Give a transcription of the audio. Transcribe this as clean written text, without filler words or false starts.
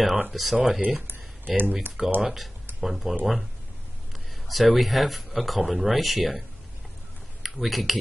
Now at the side here, and we've got 1.1. So we have a common ratio. We could